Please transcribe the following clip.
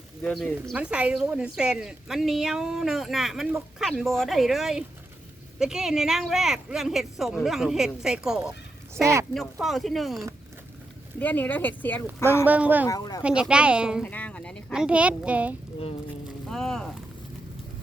เดี๋ยวนี้ มันใส่วุ้นเส้น มันเหนียวเนอะนะมันบ่คั่นบ่ได้เลย ตะกี้ในนางแวบเรื่องเห็ดสมเรื่องเห็ดใส่กอกแซ่บยกข้อที่หนึ่ง เดี๋ยวนี้เราเห็ดเสียลูกค้า เบิ่งเบิ่งเบิ่งเพิ่นอยากได้ ส่งให้นางอันนั้นนี่ มันเผ็ดเลย เออ เออ